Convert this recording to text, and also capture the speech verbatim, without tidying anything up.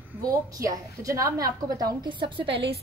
वो किया है। तो जनाब मैं आपको बताऊं कि सबसे पहले इस।